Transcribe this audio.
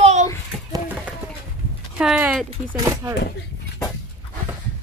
Hurt. He said it's hurt.